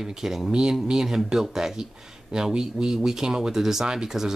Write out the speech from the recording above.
Even kidding. Me and him built that. You know, we came up with the design because there's